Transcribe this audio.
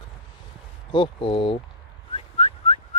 Ho ho.